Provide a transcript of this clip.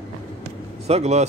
Согласен.